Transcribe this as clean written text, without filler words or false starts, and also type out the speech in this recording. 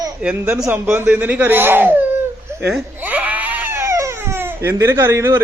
എന്താണ് സംഭവം? എന്തിനാ കരയണേ? എന്തിനാ കരയണേ?